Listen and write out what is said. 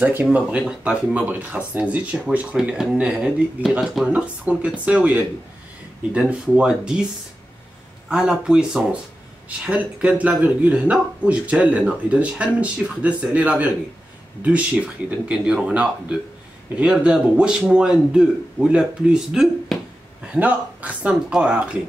كيما بغيت نحطها فيما بغيت، خاصني نزيد شي حوايج اخرين لأن هذه اللي غتكون هنا خص تكون كتساوي هذه. إذا fois 10 à la puissance، شحال كانت la virgule هنا وجبتها لهنا، إذا شحال من chiffre دازت عليه la virgule؟ Deux chiffres. إذا كنديرو هنا deux. غير دابا واش moins deux ولا plus deux، هنا خصنا نبقاو عاقلين.